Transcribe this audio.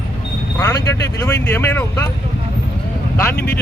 ప్రాణం కంటే విలువైంది ఏమైనా ఉందా? దాన్ని మీరు